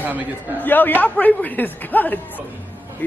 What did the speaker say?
Time it gets back. Yo, y'all pray for his guts.